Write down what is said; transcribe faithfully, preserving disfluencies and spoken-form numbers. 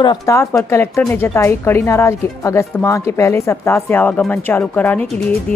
रफ्तार पर कलेक्टर ने जताई कड़ी नाराजगी। अगस्त माह के पहले सप्ताह से आवागमन चालू कराने के लिए दिए।